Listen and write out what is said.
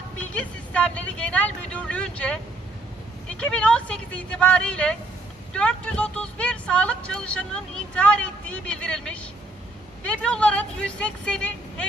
Bilgi Sistemleri Genel Müdürlüğü'nce 2018 itibariyle 431 sağlık çalışanının intihar ettiği bildirilmiş ve bunların 180'i.